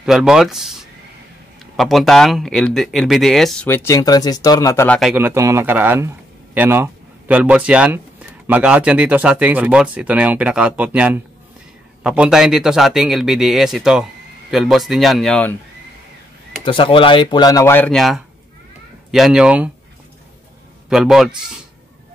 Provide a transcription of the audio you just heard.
12 volts papuntang LVDS switching transistor, natalakay ko na itong nakaraan. Yan o, 12 volts yan. Mag-out yan dito sa ating 12 volts. Ito na yung pinaka-output niyan. Papunta yan dito sa ating LVDS. Ito, 12 volts din yan. Yan. Ito sa kulay pula na wire niya, yan yung 12 volts.